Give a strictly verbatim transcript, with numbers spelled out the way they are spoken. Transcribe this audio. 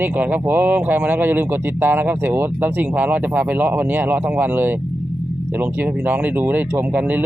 นี่ก่อนครับผมใครมาแล้วก็อย่าลืมกดติดตามนะครับเสี่ยโอ๊ตดัมซิ่งพาเลาะจะพาไปเลาะวันนี้เลาะทั้งวันเลย จะลงคลิปให้พี่น้องได้ดูได้ชมกันเรื่อยๆ